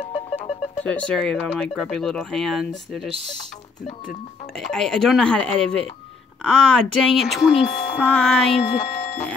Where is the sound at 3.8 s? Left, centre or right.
Left.